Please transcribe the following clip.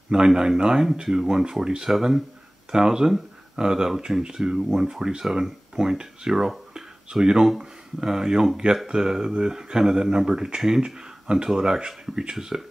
999 to 147,000, that'll change to 147.0. So you don't get the kind of that number to change until it actually reaches it.